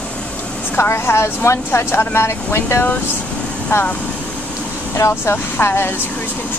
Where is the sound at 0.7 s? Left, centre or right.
Left.